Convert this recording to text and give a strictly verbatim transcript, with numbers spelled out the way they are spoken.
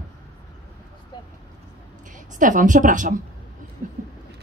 Stefan, przepraszam.